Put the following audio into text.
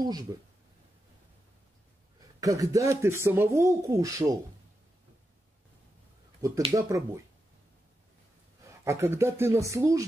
Службы. Когда ты в самоволку ушел, вот тогда пробой. А когда ты на службе,